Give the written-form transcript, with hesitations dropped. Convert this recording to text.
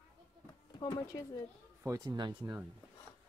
How much is it? 14.99.